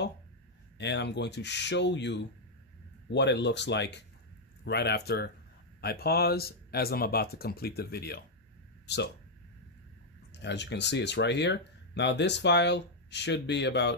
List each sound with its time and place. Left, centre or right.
0.7 s speech: left
10.4 s speech: left